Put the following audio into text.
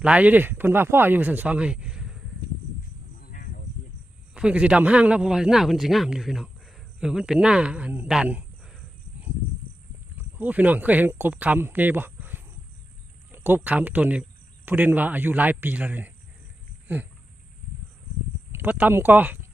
หลายอยู่ดิเพิ่นว่าพ่ออยู่ซั่นสองให้ เพิ่นก็สิดำห้างแล้วเพราะว่าหน้าเพิ่นสิงามอยู่พี่น้องเออมันเป็นหน้าอันดัน โอ้พี่น้องเคยเห็นกบขำใหญ่บ่ กบขำตัวนี้ผู้เด่นว่าอายุหลายปีแล้วเลย เออ บ่ต่ำก็